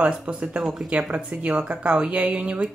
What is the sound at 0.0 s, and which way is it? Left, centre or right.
Speech, right.